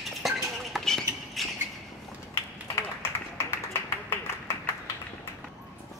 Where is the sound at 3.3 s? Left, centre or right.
Left.